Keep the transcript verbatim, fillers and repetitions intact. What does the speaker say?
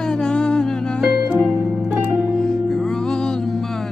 You're all.